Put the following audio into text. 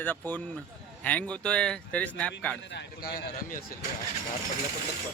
त्याचा phone hang होतोय तरी स्नॅप काढ. काय हरामी असेल रे हा. बाहेर पडल्या पडल्याच.